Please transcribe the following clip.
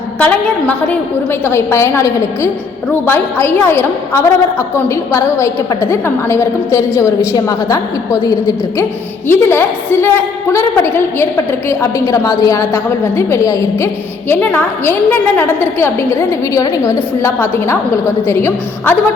கலைஞர் மகளிர் உரிமை தொகை பயனாளிகளுக்கு ரூபாய் 5000 அவரவர் அக்கௌண்டில் வரவு வைக்கப்பட்டது நம் அனைவருக்கும் தெரிஞ்ச ஒரு விஷயமாக தான் இப்போது இருந்துட்டு இருக்கு. இதில் சில குளறுபடிகள் ஏற்பட்டிருக்கு அப்படிங்கிற மாதிரியான தகவல் வந்து வெளியாகிருக்கு. என்னென்ன நடந்திருக்கு அப்படிங்கிறது இந்த வீடியோவில் நீங்கள் வந்து ஃபுல்லாக பார்த்தீங்கன்னா உங்களுக்கு வந்து தெரியும். அது மட்டும்.